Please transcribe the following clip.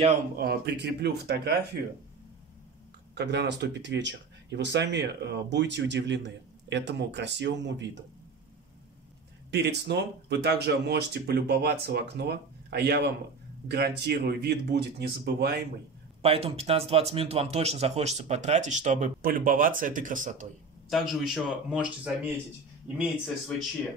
Я вам прикреплю фотографию, когда наступит вечер, и вы сами будете удивлены этому красивому виду. Перед сном вы также можете полюбоваться в окно, а я вам гарантирую, вид будет незабываемый. Поэтому 15-20 минут вам точно захочется потратить, чтобы полюбоваться этой красотой. Также вы еще можете заметить, имеется СВЧ.